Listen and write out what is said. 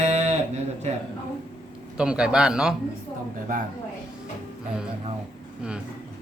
บๆ เนื้อแซ่บ ต้มไก่บ้านเนาะ ๆ ต้มไก่บ้าน ไก่บ้านเฮา